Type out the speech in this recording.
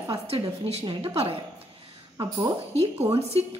First ഡെഫിനിഷനായിട്ട് പറയാം. അപ്പോൾ ഈ